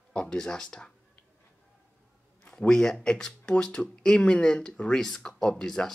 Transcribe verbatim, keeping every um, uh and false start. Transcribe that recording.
Of disaster. We are exposed to imminent risk of disaster.